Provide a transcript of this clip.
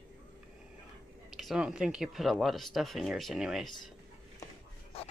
Because I don't think you put a lot of stuff in yours anyways.